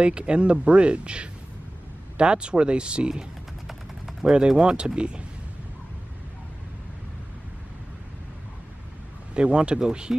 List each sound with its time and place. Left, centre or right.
0.0 s speech: right
9.3 s speech: right